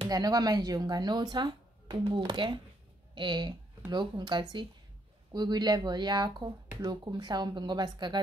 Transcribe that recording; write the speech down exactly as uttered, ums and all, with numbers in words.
Ingane kwamanje unganotha ubuke eh lokhu ngicathi kwi-level yakho lokhu mhlawumbe ngoba.